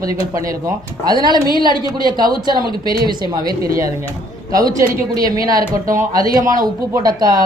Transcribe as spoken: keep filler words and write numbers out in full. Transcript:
பதிவுகள் பண்ணியிருக்கோம். அதனால மீனில் அடிக்கக்கூடிய கவுச்சை நம்மளுக்கு பெரிய விஷயமாவே தெரியாதுங்க. கவுச்சி அடிக்கக்கூடிய மீனாக இருக்கட்டும், அதிகமான உப்பு போட்ட க.